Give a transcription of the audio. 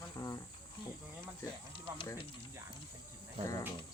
5 6 7 8 9